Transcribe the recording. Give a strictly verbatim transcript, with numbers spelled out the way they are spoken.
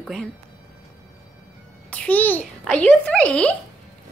Gwen? Three. Are you three?